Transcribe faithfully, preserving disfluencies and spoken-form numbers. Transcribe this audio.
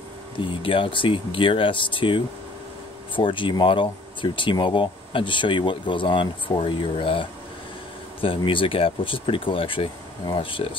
The Galaxy Gear S two four G model through T-Mobile. I'll just show you what goes on for your uh, the music app, which is pretty cool actually. Watch this.